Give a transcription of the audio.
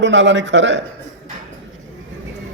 आला नाही. खरं आहे.